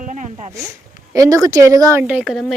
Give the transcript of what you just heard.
ఉంటుంది. ఎందుకు చేదుగా ఉంటాయి కదమ్మా?